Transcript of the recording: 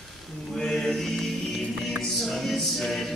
Where the evening sun is setting.